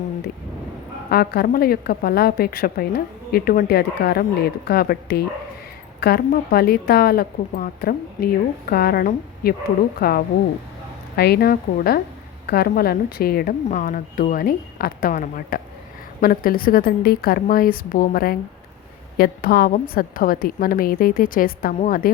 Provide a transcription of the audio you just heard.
ఉంది. ఆ కర్మల యొక్క ఫలాపేక్ష పైన ఎటువంటి అధికారం లేదు. కాబట్టి కర్మ ఫలితాలకు మాత్రం నీవు కారణం ఎప్పుడూ కావు. అయినా కూడా కర్మలను చేయడం మానొద్దు అని అర్థం అన్నమాట. మనకు తెలుసు కదండి, కర్మ is boomerang, యద్భావం సద్భవతి. మనం ఏదైతే చేస్తామో అదే.